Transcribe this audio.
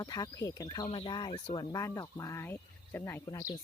ทักเพจกันเข้ามาได้สวนบ้านดอกไม้จำหน่ายคุณนายถึง